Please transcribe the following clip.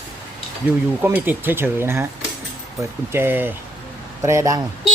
อยู่ๆก็ไม่ติดเฉยๆนะฮะ เปิดกุญแจ แตรดัง